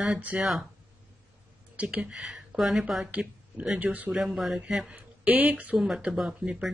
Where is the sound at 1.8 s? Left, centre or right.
Centre.